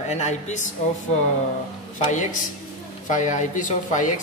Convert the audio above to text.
An eyepiece of 5x, eyepiece of 5x.